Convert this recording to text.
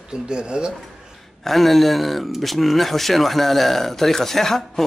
الطندال هذا. عندنا باش نحو ال chaîne وإحنا على طريقه صحيحه. هو.